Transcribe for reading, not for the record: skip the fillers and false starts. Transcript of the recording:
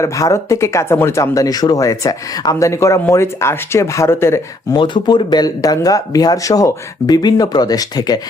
ভারত থেকে কাঁচামরিচ আমদানি শুরু হয়েছে। আমদানি করা মরিচ আসছে ভারতের মধুপুর, বেলডাঙ্গা, বিহার সহ বিভিন্ন প্রদেশ থেকে।